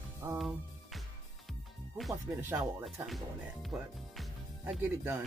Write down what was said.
Who wants to be in the shower all that time doing that? But I get it done.